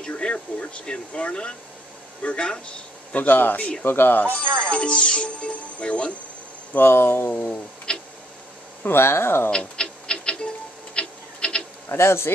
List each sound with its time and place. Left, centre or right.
0.1 s speech: left
3.2 s speech: left
3.8 s speech: left
4.6 s speech: left
6.8 s speech: left
7.9 s tick-tock: left
8.8 s speech: left
9.5 s a sound: left
11.9 s speech: left